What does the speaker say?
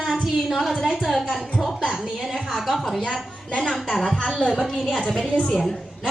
านทีเนาะเราจะได้เจอกันครบแบบนี้นะคะ ก็ขออนุญาตแนะนำแต่ละท่านเลยเมื่อกี้นี้อาจจะไม่ได้ยินเสียงนะ